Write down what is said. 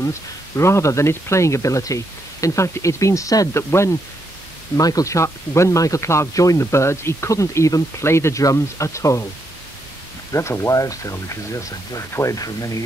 Rather than his playing ability. In fact, it's been said that when Michael Clarke joined the Byrds, he couldn't even play the drums at all. That's a wives' tale because, yes, I played for many